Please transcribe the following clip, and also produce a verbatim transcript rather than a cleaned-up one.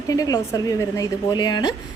ഇതിന്റെ closer view വരുന്ന ഇതുപോലെയാണ്.